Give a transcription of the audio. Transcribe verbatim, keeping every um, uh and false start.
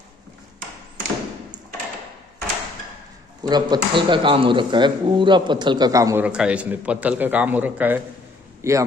पूरा पत्थर का काम हो रखा है, पूरा पत्थर का काम हो रखा है, इसमें पत्थर का काम हो रखा है। ये।